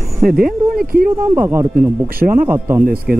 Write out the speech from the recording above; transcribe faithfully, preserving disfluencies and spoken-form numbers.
で、電動に黄色ナンバーがあるっていうのも僕知らなかったんですけど、